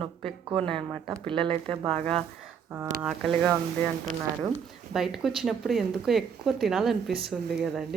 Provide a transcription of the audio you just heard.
నొప్పి ఎక్కువ ఉన్నాయన్నమాట. పిల్లలైతే బాగా ఆకలిగా ఉంది అంటున్నారు. బయటకు వచ్చినప్పుడు ఎందుకో ఎక్కువ తినాలనిపిస్తుంది కదండి.